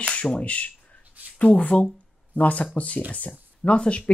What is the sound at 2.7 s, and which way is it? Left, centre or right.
Speech, left.